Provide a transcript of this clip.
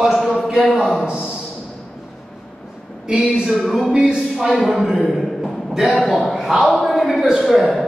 Cost of canvas is rupees 500. Therefore, how many meter square?